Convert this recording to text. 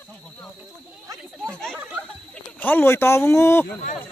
Hal loi ta vung u.